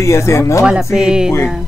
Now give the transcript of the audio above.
Ser, ¿no? O a la pena. Pues.